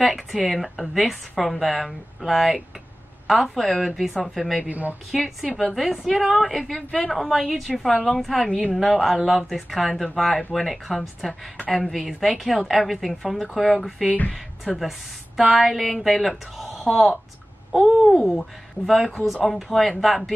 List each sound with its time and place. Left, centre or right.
0.0 s speech: centre
4.6 s a woman's voice: right
5.1 s speech: centre